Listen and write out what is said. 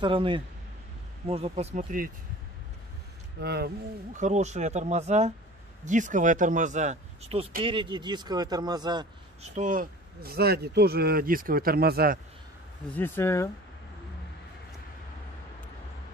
Стороны можно посмотреть. Хорошие тормоза, дисковые тормоза, что спереди дисковые тормоза, что сзади тоже дисковые тормоза. Здесь.